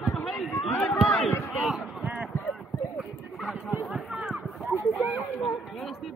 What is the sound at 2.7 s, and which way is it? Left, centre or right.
Clip-clop, left.